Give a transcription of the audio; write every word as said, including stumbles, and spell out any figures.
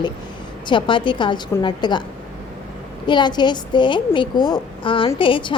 చపాతీ కాల్చుకున్నట్టుగా ఇలా చేస్తే మీకు అంటే.